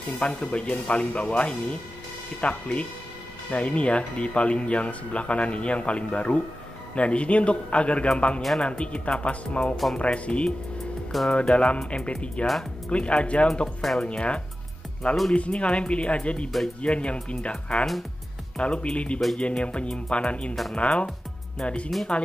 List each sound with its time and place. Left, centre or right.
0.2 s speech: left
13.7 s speech: centre
14.0 s speech: left